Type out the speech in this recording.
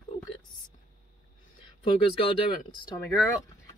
Focus. Focus, goddammit. It's Tommy Girl.